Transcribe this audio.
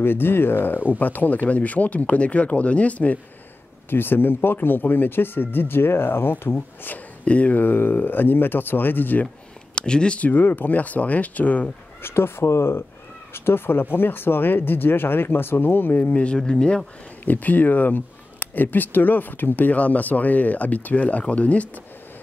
J'avais dit au patron de la cabane des bûcherons, tu me connais que accordéoniste, mais tu sais même pas que mon premier métier, c'est DJ avant tout. Et animateur de soirée, DJ. J'ai dit, si tu veux, la première soirée, je t'offre la première soirée DJ. J'arrive avec ma sono, mes jeux de lumière, et puis je te l'offre, tu me payeras ma soirée habituelle accordéoniste.